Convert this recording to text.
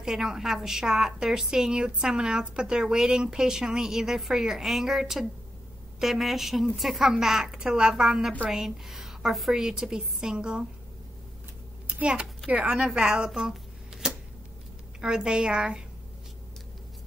They don't have a shot. They're seeing you with someone else, but they're waiting patiently either for your anger to diminish and to come back to love on the brain, or for you to be single. Yeah, you're unavailable. Or they are.